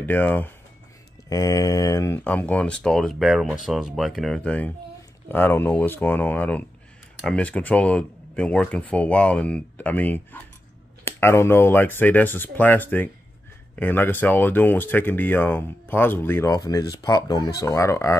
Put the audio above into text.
There, and I'm going to install this battery on my son's bike and everything. I don't know what's going on. I mean, this controller been working for a while, and I mean, I don't know. Like say that's just plastic, and like I said, all I was doing was taking the positive lead off, and it just popped on me. So I